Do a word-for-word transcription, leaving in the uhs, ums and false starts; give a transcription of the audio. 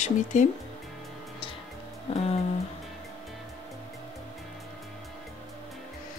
میتیم.